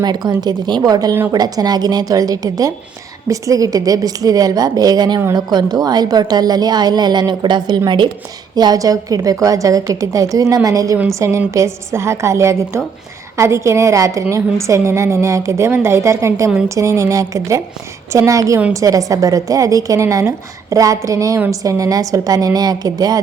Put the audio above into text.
ಮಾಡ್ಕೊತಿದ್ದೀನಿ. ಬಾಟಲ್ನು ಕೂಡ ಚೆನ್ನಾಗಿಯೇ ತೊಳೆದಿಟ್ಟಿದ್ದೆ, ಬಿಸಿಲಿಗಿಟ್ಟಿದ್ದೆ. ಬಿಸಿಲಿದೆ ಅಲ್ವಾ, ಬೇಗನೆ ಒಣಕೊಂತು. ಆಯಿಲ್ ಬಾಟಲಲ್ಲಿ ಆಯಿಲ್ನ ಎಲ್ಲನೂ ಕೂಡ ಫಿಲ್ ಮಾಡಿ ಯಾವ ಜಾಗಕ್ಕೆ ಇಡಬೇಕು ಆ ಜಾಗಕ್ಕೆ ಇಟ್ಟಿದ್ದಾಯಿತು. ಇನ್ನು ಮನೇಲಿ ಹುಣಸೆಹಣ್ಣಿನ ಪೇಸ್ಟ್ ಸಹ ಖಾಲಿಯಾಗಿತ್ತು. ಅದಕ್ಕೇ ರಾತ್ರಿಯೇ ಹುಣಸೆಹಣ್ಣಿನ ನೆನೆ ಹಾಕಿದ್ದೆ. ಒಂದು 5-6 ಗಂಟೆ ಮುಂಚೆನೇ ನೆನೆ ಹಾಕಿದ್ರೆ ಚೆನ್ನಾಗಿ ಹುಣಸೆ ರಸ ಬರುತ್ತೆ. ಅದಕ್ಕೇ ನಾನು ರಾತ್ರಿಯೇ ಹುಣಸೆಹಣ್ಣನ್ನ ಸ್ವಲ್ಪ ನೆನೆ ಹಾಕಿದ್ದೆ.